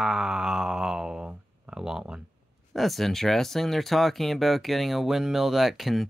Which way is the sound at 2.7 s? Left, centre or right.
Centre.